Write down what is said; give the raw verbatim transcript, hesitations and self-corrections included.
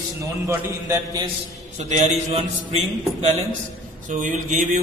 Known body. In that case, so there is one spring balance. So we will give you.